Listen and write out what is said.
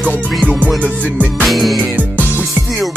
Gonna be the winners in the end. We still